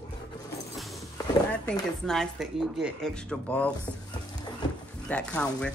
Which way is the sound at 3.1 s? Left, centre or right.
Left.